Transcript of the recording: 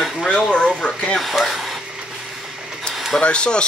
A grill or over a campfire. But I saw